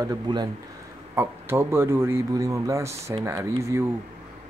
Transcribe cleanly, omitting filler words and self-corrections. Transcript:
Pada bulan Oktober 2015, saya nak review.